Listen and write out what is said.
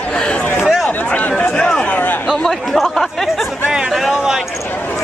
Oh my god. It's the van, I don't like it.